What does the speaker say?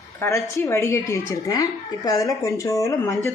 கரைச்சி வடிகட்டி வச்சுருக்கேன். இப்போ அதில் கொஞ்சோண்டு மஞ்சள்.